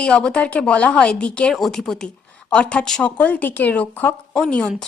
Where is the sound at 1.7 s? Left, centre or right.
Centre.